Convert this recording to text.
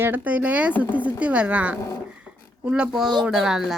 இடத்துலயே சுற்றி சுற்றி வர்றான், உள்ளே போக விடுறான்ல.